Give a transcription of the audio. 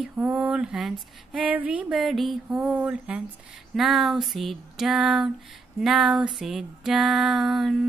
Hold hands, everybody hold hands. Now sit down, now sit down.